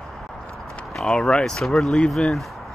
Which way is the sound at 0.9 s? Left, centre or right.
Centre.